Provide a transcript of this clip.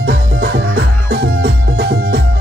(no speech)